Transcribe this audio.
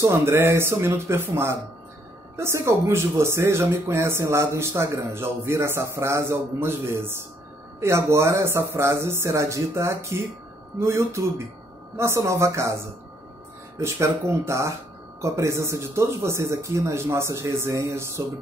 Sou André, esse é o Minuto Perfumado. Eu sei que alguns de vocês já me conhecem lá do Instagram, já ouviram essa frase algumas vezes. E agora essa frase será dita aqui no YouTube, nossa nova casa. Eu espero contar com a presença de todos vocês aqui nas nossas resenhas sobre